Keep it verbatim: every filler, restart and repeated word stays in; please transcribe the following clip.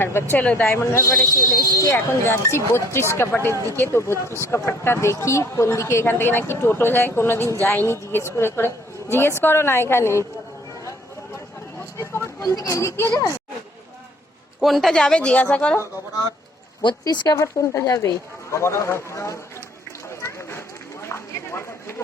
হারবার। চলো, ডায়মন্ড হারবারে চলে এসেছি। এখন যাচ্ছি বত্রিশ কাপাটের দিকে। তো বত্রিশ কাপাটটা দেখি কোন দিকে। এখান থেকে নাকি টোটো যায়, কোনোদিন যায়নি। জিজ্ঞেস করে করে জিজ্ঞেস করো না এখানে কোনটা যাবে, জিজ্ঞাসা করো। বত্রিশ কাপাট কোনটা যাবে?